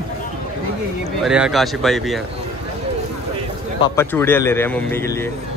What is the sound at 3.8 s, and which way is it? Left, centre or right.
Speech, centre.